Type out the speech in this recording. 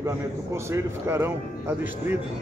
Julgamento do Conselho ficarão adstritos.